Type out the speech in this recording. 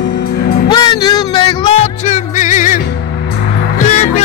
When you make love to me, you.